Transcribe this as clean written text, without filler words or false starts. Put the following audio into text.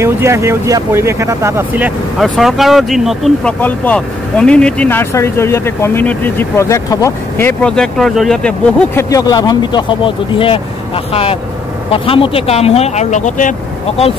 সেউজীয়া সেউজীয়া পৰিৱেশ এটা তাত আছিলে। আৰু চৰকাৰৰ যি নতুন প্ৰকল্প কমিউনিটি নাৰ্চাৰীৰ জৰিয়তে কমিউনিটিৰ যি প্ৰজেক্ট হ'ব, সেই প্ৰজেক্টৰ জৰিয়তে বহু খেতিয়ক লাভান্বিত হ'ব যদিহে কথামতে কাম হয়। আৰু লগতে অকল।